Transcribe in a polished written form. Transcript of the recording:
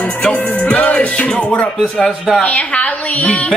Don't blood. Yo, what up? It's S Dot. And Holly. We